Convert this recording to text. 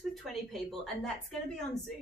With 20 people, and that's going to be on Zoom.